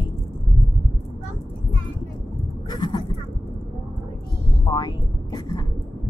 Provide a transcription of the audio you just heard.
Point.